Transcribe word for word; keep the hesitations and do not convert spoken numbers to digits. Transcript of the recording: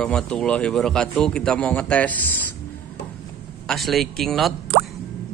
Warahmatullahi wabarakatuh. Kita mau ngetes Ashley King Note.